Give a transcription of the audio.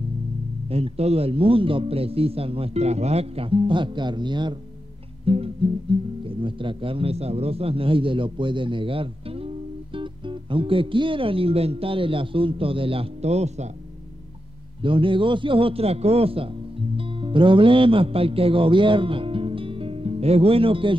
En todo el mundo precisan nuestras vacas pa' carnear. Que nuestra carne es sabrosa nadie lo puede negar. Aunque quieran inventar el asunto de las tosas, los negocios otra cosa, problemas para el que gobierna. Es bueno que